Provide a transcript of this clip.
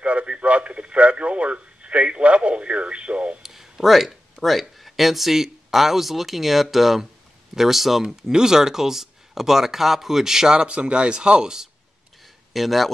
Got to be brought to the federal or state level here. So. Right, right. And see, I was looking at, there were some news articles about a cop who had shot up some guy's house, and that